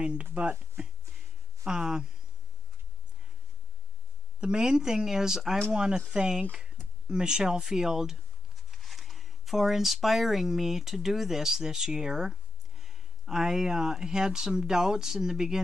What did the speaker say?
But the main thing is I want to thank Michelle Field for inspiring me to do this this year. I had some doubts in the beginning.